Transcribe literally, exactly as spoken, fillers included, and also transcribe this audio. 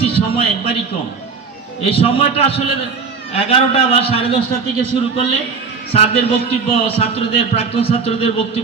সময় একবারই কম। এই সময়টা আসলে এগারোটা বা সাড়ে দশটা থেকে শুরু করলে স্যারদের বক্তব্য, ছাত্রদের, প্রাক্তন ছাত্রদের বক্তব্য।